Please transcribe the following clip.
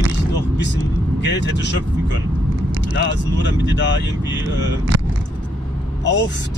Ich noch ein bisschen Geld hätte schöpfen können. Na, also nur damit ihr da irgendwie auf